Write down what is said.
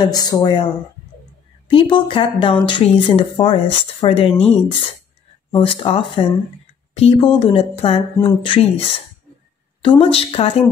Of soil. People cut down trees in the forest for their needs. Most often, people do not plant new trees. Too much cutting